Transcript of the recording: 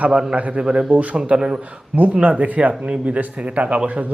খাবার না খেতে পারে, বউ সন্তানের মুখ না দেখে আপনি বিদেশ থেকে টাকা পয়সা।